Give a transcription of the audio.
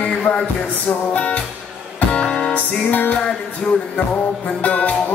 I can soar. See me riding through an open door.